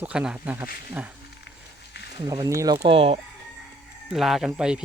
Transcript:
ทุกขนาดนะครับ สำหรับวันนี้เราก็ ลากันไป